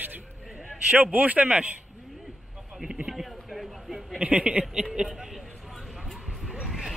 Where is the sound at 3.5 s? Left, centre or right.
Centre.